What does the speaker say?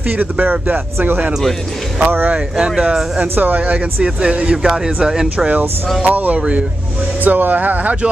Defeated the Bear of Death single-handedly. All right, and so I can see you've got his entrails all over you. So how'd you